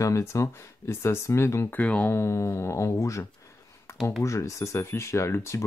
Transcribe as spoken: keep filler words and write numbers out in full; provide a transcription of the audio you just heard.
Un médecin et ça se met donc en, en rouge. En rouge, et ça s'affiche, il y a le petit